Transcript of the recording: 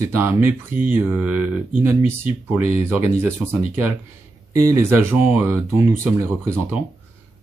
C'est un mépris inadmissible pour les organisations syndicales et les agents dont nous sommes les représentants.